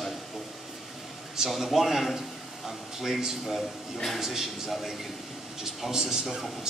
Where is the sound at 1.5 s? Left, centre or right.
Centre.